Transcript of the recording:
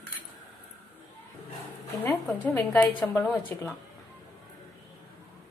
பின்ன கொஞ்சம் வெங்காய சம்பளம் வச்சுக்கலாம்.